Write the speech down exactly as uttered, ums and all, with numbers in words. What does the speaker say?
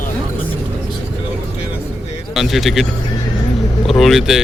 आमची तिकीट परोळी ते.